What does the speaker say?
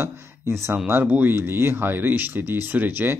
İnsanlar bu iyiliği, hayrı işlediği sürece.